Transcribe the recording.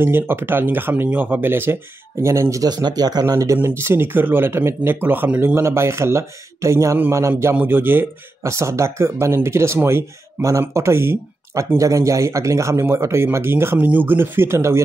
Nañ leen hôpital ñi nga xam ne ñoo fa blessé. Ñeneen ci des nag yaakaar naa ne dem nañ ci seen i kër. Loole tamit nekk loo xam ne luñ mën a bàyyi xel la. Tey ñaan maanaam jàmm joojee sax dàkk. Beneen bi ci des mooy maanaam oto yi ak njaganjaay ak li nga xam ne mooy oto yu mag yi nga xam ne ñoo gën a féete ndaw.